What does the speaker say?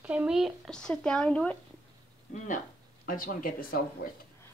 Can we sit down and do it? No. I just want to get this over with.